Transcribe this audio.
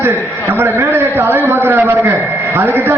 நம்மளை மேடையேற்று அழகு பார்க்கிறார் பாருங்க. அதுக்கு தான்.